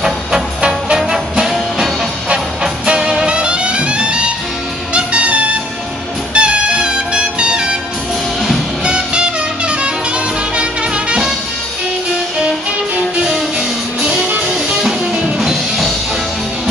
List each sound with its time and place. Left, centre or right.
0.6 s music: centre
8.8 s music: centre
13.2 s music: centre